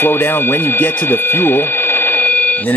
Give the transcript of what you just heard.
Slow down when you get to the fuel. And then